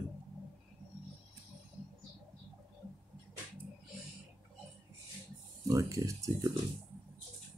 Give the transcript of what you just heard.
Okey, tiga dulu.